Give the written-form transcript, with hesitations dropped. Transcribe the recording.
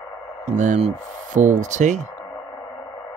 And then 40.